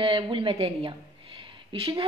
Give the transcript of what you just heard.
والمدنية. يشد.